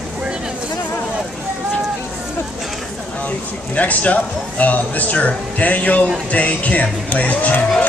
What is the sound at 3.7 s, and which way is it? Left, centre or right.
Speech, left.